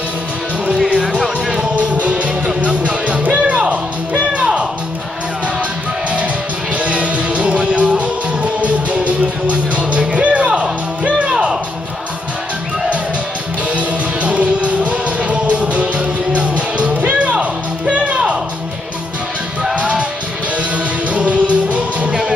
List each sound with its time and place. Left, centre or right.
1.5 s music: right
6.8 s music: right
13.7 s music: right
19.7 s music: right